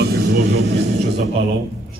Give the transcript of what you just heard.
Złożą i znicze zapalą.